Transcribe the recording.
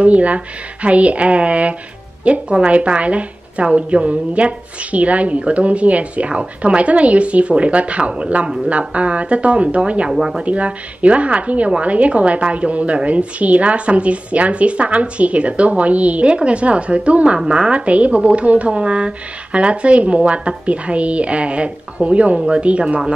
意啦，係一個禮拜咧就用一次啦。如果冬天嘅時候，同埋真係要視乎你個頭立唔立啊，即係多唔多油啊嗰啲啦。如果夏天嘅話咧，一個禮拜用兩次啦，甚至有陣時三次其實都可以。呢一個嘅洗頭水都麻麻地，普普通通啦，係啦，即係冇話特別係好用嗰啲咁樣咯。